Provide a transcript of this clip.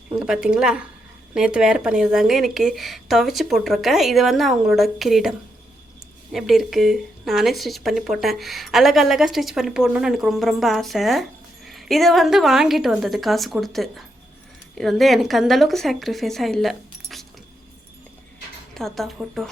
இங்கே பார்த்தீங்களா, நேற்று வேறு பண்ணியிருந்தாங்க, இன்றைக்கி துவைச்சி போட்டிருக்கேன். இது வந்து அவங்களோட கிரீடம். எப்படி இருக்குது? நானே ஸ்டிச் பண்ணி போட்டேன். அழகழகாக ஸ்டிச் பண்ணி போடணுன்னு எனக்கு ரொம்ப ரொம்ப ஆசை. இதை வந்து வாங்கிட்டு வந்தது காசு கொடுத்து. இது வந்து எனக்கு அந்தளவுக்கு சாக்ரிஃபைஸாக இல்லை. தாத்தா ஃபோட்டோ.